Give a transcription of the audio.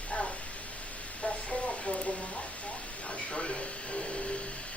Aa, başka ne problemi var ki? Yani şöyle.